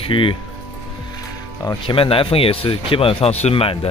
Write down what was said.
区域。啊，前面奶粉也是基本上是满的。